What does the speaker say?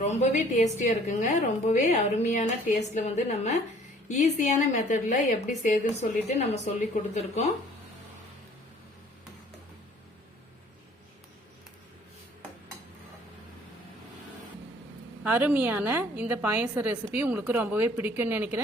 ரொம்பவே டேஸ்டியா இருக்குங்க. ரொம்பவே அருமையான டேஸ்ட்ல வந்து நம்ம ஈஸியான மெத்தட்ல எப்படி செய்யுதுன்னு சொல்லிட்டு நம்ம சொல்லி கொடுத்துருக்கோம். அருமையான இந்த பாயச ரெசிபி உங்களுக்கு ரொம்பவே பிடிக்கும்னு நினைக்கிறேன்.